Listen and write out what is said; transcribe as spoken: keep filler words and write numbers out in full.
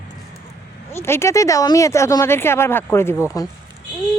এইটাতে দাও, আমি তোমাদেরকে আবার ভাগ করে দিব এখন।